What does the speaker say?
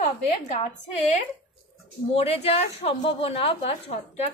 হবে গাছের মরে যাওয়ার সম্ভাবনা বা ছত্রাক।